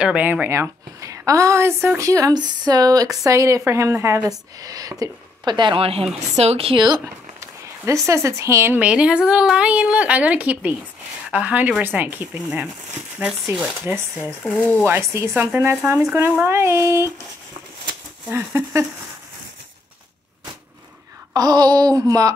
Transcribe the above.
Urbane right now. Oh, it's so cute. I'm so excited for him to have this, to put that on him. So cute. This says it's handmade. It has a little lion. Look, I gotta keep these. 100% keeping them. Let's see what this is. Oh, I see something that Tommy's gonna like. Oh my.